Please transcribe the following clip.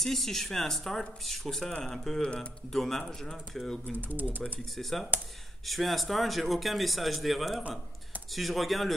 Ici, si je fais un start, puis je trouve ça un peu dommage là, que Ubuntu n'ont pas fixé ça. Je fais un start, j'ai aucun message d'erreur. Si je regarde le